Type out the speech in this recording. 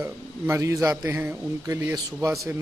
मरीज़ आते हैं उनके लिए सुबह से।